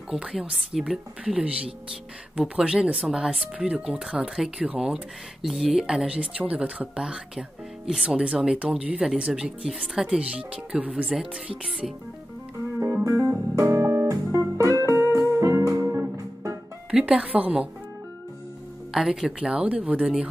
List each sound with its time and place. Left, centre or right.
0.1 s speech: centre
12.8 s music: right
16.9 s speech: centre
18.9 s speech: centre